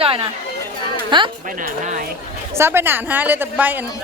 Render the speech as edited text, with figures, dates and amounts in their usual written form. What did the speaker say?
จ้อยนะ ฮะ ใบหนานหาย ซะใบหนานหายเลยแต่ใบอัน